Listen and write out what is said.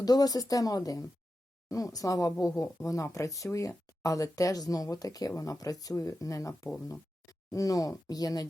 Судова система 1. Ну, слава Богу, вона працює, але теж, знову-таки, вона працює не наповну. Ну, є надія.